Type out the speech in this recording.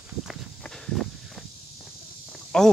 Oh.